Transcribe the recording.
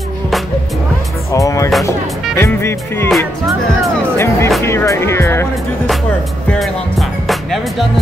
Oh my gosh. MVP. MVP right here. I want to do this for a very long time. Never done this.